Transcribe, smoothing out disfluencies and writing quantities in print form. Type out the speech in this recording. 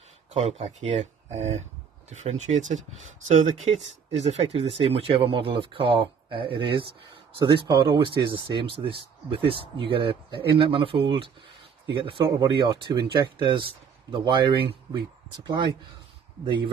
Coil pack here differentiates it. So the kit is effectively the same whichever model of car it is. So this part always stays the same. So with this you get an inlet manifold, you get the throttle body or two injectors, the wiring we supply, the